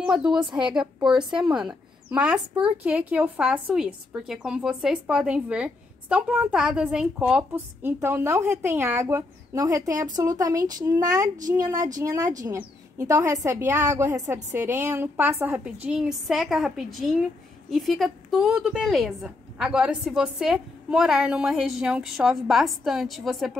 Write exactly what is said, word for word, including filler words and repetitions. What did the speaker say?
Uma, duas regas por semana. Mas por que que eu faço isso? Porque, como vocês podem ver, estão plantadas em copos, então não retém água, não retém absolutamente nadinha, nadinha, nadinha. Então recebe água, recebe sereno, passa rapidinho, seca rapidinho e fica tudo beleza. Agora, se você morar numa região que chove bastante, você